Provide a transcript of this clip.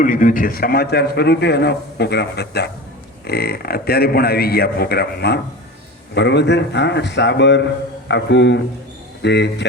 લીધું છે સમાચાર સ્વરૂપે અને પ્રોગ્રામ બધા એ અત્યારે પણ આવી ગયા પ્રોગ્રામમાં, બરોબર છે. હા, સાબર આખું જે.